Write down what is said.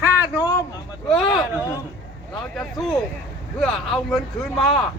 ค่านม เราจะสู้เพื่อเอาเงินคืนมา